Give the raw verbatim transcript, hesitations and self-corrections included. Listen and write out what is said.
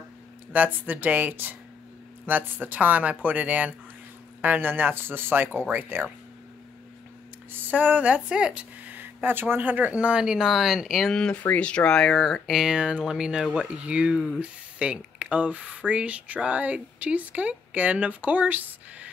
That's the date. That's the time I put it in. And then that's the cycle right there. So that's it. Batch one hundred ninety-nine in the freeze dryer. And let me know what you think of freeze-dried cheesecake. And of course,